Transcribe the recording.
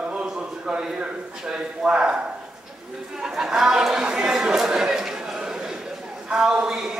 Muslims, you're going to hear that he's black. And how we handle that, how we